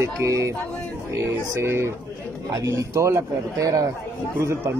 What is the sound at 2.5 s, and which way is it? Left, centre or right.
A man's voice, right.